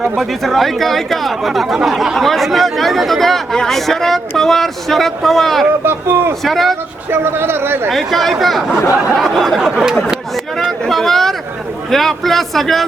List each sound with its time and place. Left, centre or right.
0.2 s speech: centre
5.8 s speech: right
6.4 s speech: centre
7.1 s speech: right
7.9 s speech: centre
9.6 s a sound: centre
10.1 s a sound: centre
11.9 s speech: centre